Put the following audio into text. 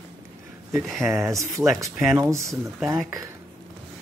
It has flex panels in the back.